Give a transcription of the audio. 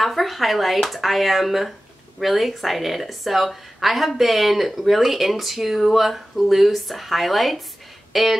Now for highlight, I am really excited. So I have been really into loose highlights, and